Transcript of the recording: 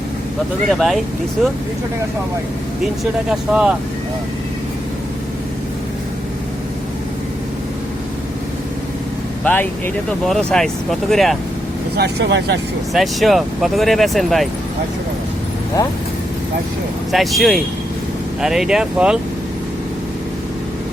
কত করে ভাই লিচু? 300 টাকা সব ভাই। 300 টাকা শ। ভাই, এটা তো বড় সাইজ, কত করে? 400 ভাই, 400। 400। কত করে বেচেন ভাই? 400 টাকা। হ্যাঁ? 400। 400ই। আর এইটা ফল?